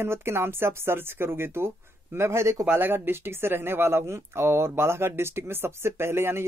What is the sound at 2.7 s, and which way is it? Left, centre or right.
Speech, right.